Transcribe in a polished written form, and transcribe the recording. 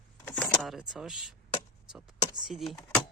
Stary coś. Co to? CD.